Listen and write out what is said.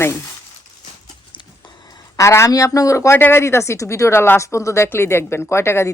নাই। আর আমি আপনাদের কয় টাকা দিতেছি একটু ভিডিওটা লাস্ট পর্যন্ত দেখলেই দেখবেন কয় টাকা।